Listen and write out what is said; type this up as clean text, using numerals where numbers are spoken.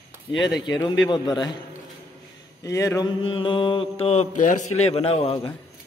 ये देखिए रूम भी बहुत बड़ा है। ये रूम लोग तो प्लेयर्स के लिए बना हुआ होगा।